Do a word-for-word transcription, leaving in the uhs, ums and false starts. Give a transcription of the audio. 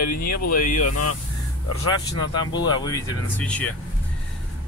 Или не было ее, но ржавчина там была, вы видели на свече.